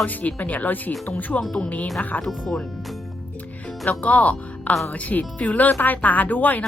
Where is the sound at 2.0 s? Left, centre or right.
Left.